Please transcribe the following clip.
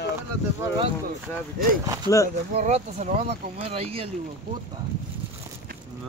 Look. Los demás ratos se lo van a comer ahí el hijo de puta.